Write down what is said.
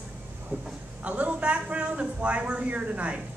A little background of why we're here tonight.